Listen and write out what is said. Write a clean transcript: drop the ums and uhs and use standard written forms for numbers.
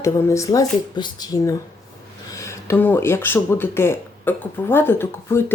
Вони злазять постійно. Тому, якщо будете купувати, то купуйте.